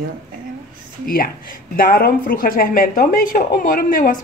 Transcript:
Ja, daarom vroeger zegt men toch, meisje, un moro mi no e wasi.